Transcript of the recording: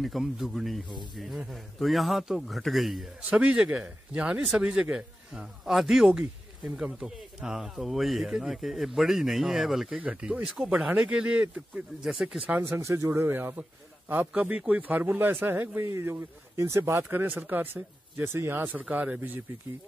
Income दुगनी होगी, तो यहाँ तो घट गई है। सभी जगह है, यहाँ नहीं सभी जगह। हाँ। आधी होगी इनकम तो। हाँ, तो वही है ना कि ये बड़ी नहीं है बल्कि घटी। तो इसको बढ़ाने के लिए जैसे किसान संघ से जुड़े हुए आप, आपका भी कोई फार्मूला ऐसा है कि भाई जो इनसे बात करें सरकार से, जैसे यहाँ सरकार है बीजेपी की।